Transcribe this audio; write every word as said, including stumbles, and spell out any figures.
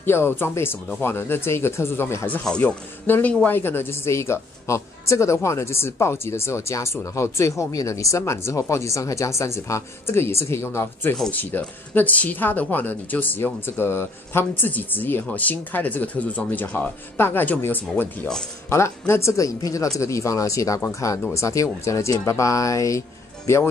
要装备什么的话呢，那这一个特殊装备还是好用。那另外一个呢，就是这一个，哦，这个的话呢，就是暴击的时候加速，然后最后面呢，你升满之后暴击伤害加三十趴，这个也是可以用到最后期的。那其他的话呢，你就使用这个他们自己职业哈新开的这个特殊装备就好了，大概就没有什么问题哦。好了，那这个影片就到这个地方了，谢谢大家观看，那我是阿天，我们下次再见，拜拜。不要忘。